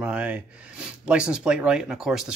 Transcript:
My license plate right, and of course the